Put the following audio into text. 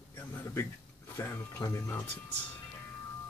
I'm not a big fan of climbing mountains.